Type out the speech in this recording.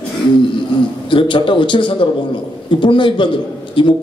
రేపు చట్టం వచ్చిన సందర్భంలో ఇప్పుడున్న ఇబ్బందులు ఈ